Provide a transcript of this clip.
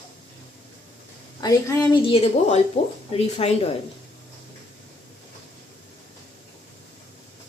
আর এখানে আমি দিয়ে দেবো অল্প রিফাইন্ড অয়েল।